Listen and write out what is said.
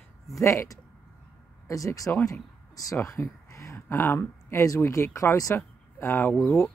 That is exciting. So as we get closer, we're